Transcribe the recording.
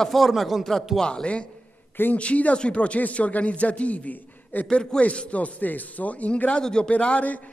Forma contrattuale che incida sui processi organizzativi e per questo stesso in grado di operare.